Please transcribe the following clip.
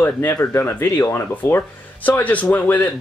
Had never done a video on it before, so I just went with it.